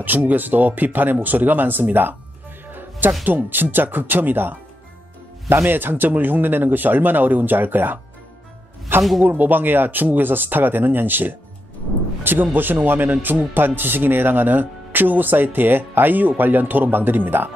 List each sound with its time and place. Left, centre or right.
0.0 s speech: right
3.3 s speech: right
9.2 s speech: right